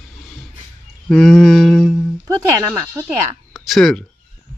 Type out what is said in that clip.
फोथाया नामा? फोथाया? सोर?